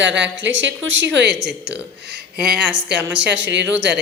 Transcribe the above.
রাখলে সে খুশি হয়ে যেত। হ্যাঁ, আজকে আমার শাশুড়ি রোজা।